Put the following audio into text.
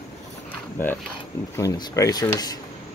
But between the spacers.